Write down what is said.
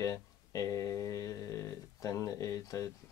Te